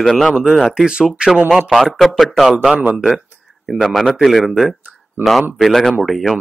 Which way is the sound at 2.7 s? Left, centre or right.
Right.